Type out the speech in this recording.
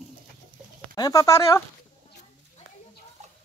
Ayan pa pare oh.